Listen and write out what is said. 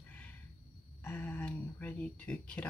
and ready to kit